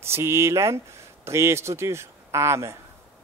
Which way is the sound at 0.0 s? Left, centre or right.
Right.